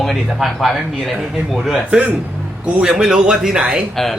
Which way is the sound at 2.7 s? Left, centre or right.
Centre.